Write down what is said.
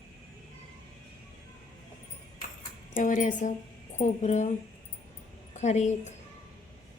त्यावर असं खोबरं, खारीक.